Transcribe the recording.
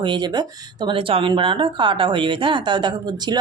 হয়ে যাবে তোমাদের চাউমিন বানানোটা, খাওয়াটা হয়ে যাবে, তাই না? তাও দেখো ছিল।